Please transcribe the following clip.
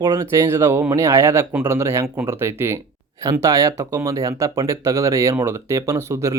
Change ಅದಾವು. ಮನಿ ಆಯಾದಾಗ ಕುಂಡ್ರಂದ್ರೆ ಹೆಂಗೆ ಕುಂಡಿರ್ತೈತಿ? ಎಂಥ ಆಯಾ ತಕೊಂಬಂದು ಎಂಥ ಪಂಡಿತ್ ತೆಗೆದ್ರೆ ಏನು ಮಾಡೋದು? ಟೇಪನ ಸುದ್ದಿರ್ಲಿ.